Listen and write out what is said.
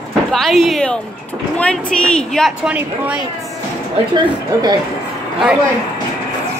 Bam! 20. You got 20 points. My turn? Okay. All right.